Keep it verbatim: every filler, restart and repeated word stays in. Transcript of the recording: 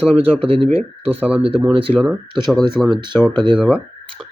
সালামের জবাবটা দিয়ে নিবে। তো সালাম দিতে মনে ছিল না, তো সকালে সালামের জবাবটা দিয়ে দেওয়া।